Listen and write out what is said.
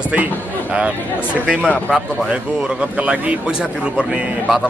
जस्तै सित्तैमा प्राप्त भएको रगतका लागि पैसा तिर्नुपर्ने वातावरण।